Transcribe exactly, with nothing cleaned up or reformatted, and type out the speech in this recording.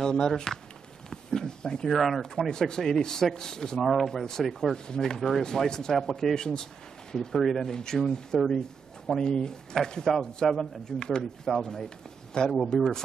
Other matters? Thank you, Your Honor. twenty-six eighty-six is an R O by the city clerk submitting various license applications for the period ending June thirtieth, twenty, uh, two thousand seven and June thirtieth, two thousand eight. That will be referred.